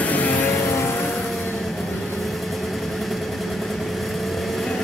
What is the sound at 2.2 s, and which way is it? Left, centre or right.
Vehicle, centre.